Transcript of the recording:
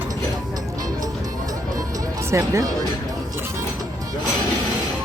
แซ่บเด้อ.